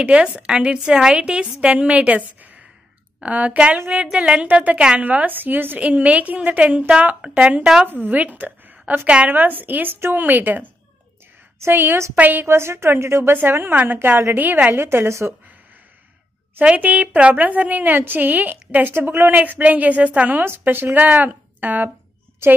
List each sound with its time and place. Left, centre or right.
0.0 s a woman's voice: right
5.0 s a woman's voice: right
5.8 s a woman's voice: right
7.8 s a woman's voice: right
9.0 s a woman's voice: right
9.3 s a woman's voice: right
11.7 s a woman's voice: right
12.4 s a woman's voice: right
13.4 s a woman's voice: right
14.3 s a woman's voice: right
16.7 s a woman's voice: right
18.9 s a woman's voice: right
20.4 s a woman's voice: right